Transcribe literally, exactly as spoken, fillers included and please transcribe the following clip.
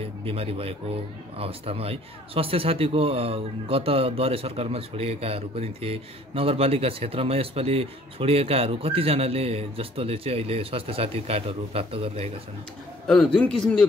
बिमारी भएको अवस्थामा है स्वास्थ्य साथीको गत द्वारे सरकारमा छोडिएकाहरू पनि थिए। नगरपालिका क्षेत्रमा यसपालि छोडिएकाहरू कतिजनाले जस्तोले चाहिँ अहिले स्वास्थ्य साथी कार्डहरू प्राप्त गरिरहेका छन्? जुन किसिमले।